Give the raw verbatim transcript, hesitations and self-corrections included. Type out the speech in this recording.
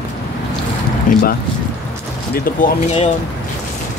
Diba? Dito po kami ngayon.